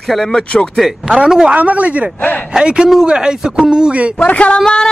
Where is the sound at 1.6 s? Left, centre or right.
Right.